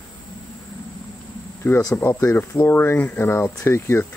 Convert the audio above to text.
Do have some updated flooring, and I'll take you